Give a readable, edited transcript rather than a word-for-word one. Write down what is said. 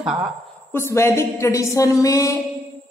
था, उस वैदिक ट्रेडिशन में।